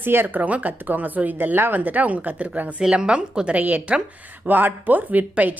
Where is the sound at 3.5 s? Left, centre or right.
Right.